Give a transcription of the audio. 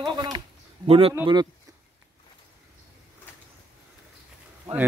Bunot, bunot.